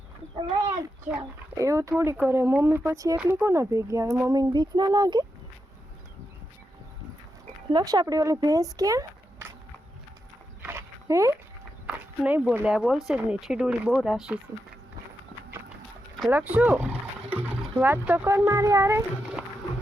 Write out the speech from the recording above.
એવું થોડી કરે. મમ્મી પછી એકલી કોના ભેગી આવે? મમ્મીને બીક ના લાગે? લક્ષ, આપણી ઓલી ભેંસ ક્યાં? હે, નહીં બોલે, આ બોલશે જ નહીં. ઠીડુડી બહુ રાશિ છે. લક્ષુ, વાત તો કર મારી આરે.